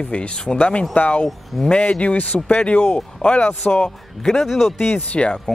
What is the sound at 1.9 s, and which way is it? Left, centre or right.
Speech, left.